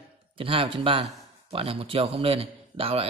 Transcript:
Chân 2 và chân 3 này. Các bạn này, một chiều không lên này, đảo lại.